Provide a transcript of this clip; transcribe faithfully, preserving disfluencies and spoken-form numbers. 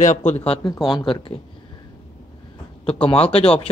आपको दिखाते हैं इसको ऑन करके। तो कमाल का जो ऑप्शन।